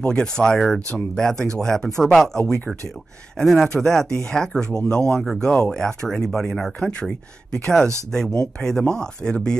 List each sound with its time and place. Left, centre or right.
0.0 s speech: centre
6.8 s speech: centre